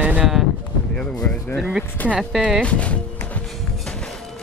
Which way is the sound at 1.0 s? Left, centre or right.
Left.